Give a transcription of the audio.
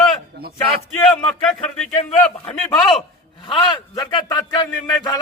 शासकीय मक्का खरेदी केंद्र हमी भाव हा जर का तात्काळ निर्णय झाला.